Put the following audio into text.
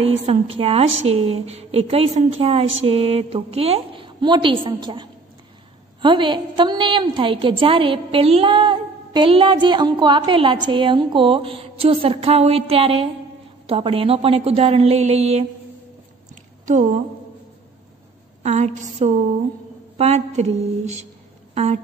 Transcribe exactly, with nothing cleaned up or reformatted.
સંખ્યા હશે એ કઈ સંખ્યા હશે? તો કે મોટી સંખ્યા. હવે તમને એમ થાય કે જ્યારે પહેલાં પહેલાં જે અંકો આપેલા છે એ અંકો જો સરખા હોય ત્યારે, તો આપણે એનો પણ એક ઉદાહરણ લઈ લઈએ. તો આઠસો પાંત્રીસ આઠ.